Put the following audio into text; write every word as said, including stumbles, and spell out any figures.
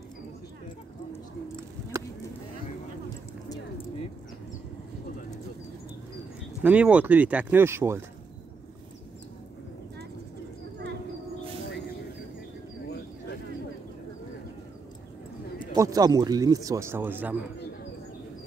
Na mi volt, Lili, teknős volt? Ott Amur Lili, mit szólsz te hozzám?